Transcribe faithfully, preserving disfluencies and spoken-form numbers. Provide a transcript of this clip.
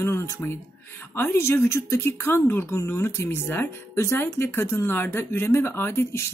Unutmayın. Ayrıca vücuttaki kan durgunluğunu temizler, özellikle kadınlarda üreme ve adet işleri.